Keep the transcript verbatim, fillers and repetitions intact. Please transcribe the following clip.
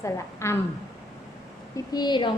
สระอำ พี่ๆลอง